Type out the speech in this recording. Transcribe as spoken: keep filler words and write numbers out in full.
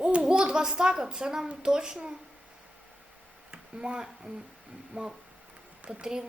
Ого, два стака, це нам точно ма- м- ма- потрібно.